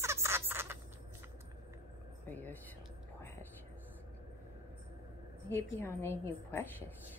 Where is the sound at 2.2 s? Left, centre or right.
Centre.